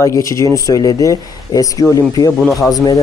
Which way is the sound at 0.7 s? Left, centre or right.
Left.